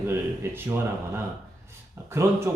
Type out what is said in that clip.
지원하거나 그런 쪽.